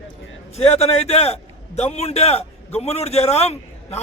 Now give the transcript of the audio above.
చేతనైతే దమ్ముంటే గుమ్మనూరు జయరాం.